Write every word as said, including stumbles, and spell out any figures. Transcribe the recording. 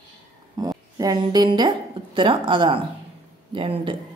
രണ്ടിന്റെ ഉത്തരം അതാണ് രണ്ട്.